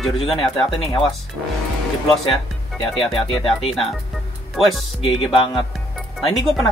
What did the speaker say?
Jujur juga nih, hati-hati nih, awas. Jeblos ya. Hati-hati, hati-hati, hati-hati. Nah, wes GG banget. Nah, ini gue.